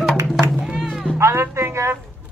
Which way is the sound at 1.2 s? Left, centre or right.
Right.